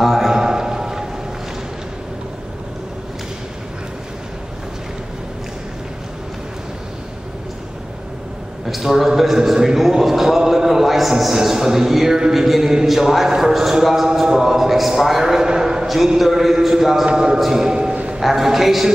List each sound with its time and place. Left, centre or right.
0.0 s a sound: centre
8.6 s a man's voice: centre
17.0 s a man's voice: centre
18.2 s a man's voice: centre